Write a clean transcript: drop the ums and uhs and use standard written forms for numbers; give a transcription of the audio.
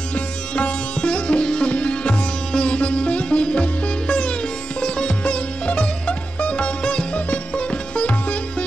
(no speech)